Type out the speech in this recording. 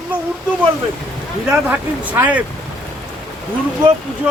উর্দু বলবেন। ফিরহাদ হাকিম সাহেব দুর্গা পুজো।